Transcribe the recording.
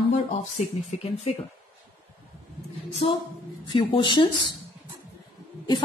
Number of significant figure. So, few questions. If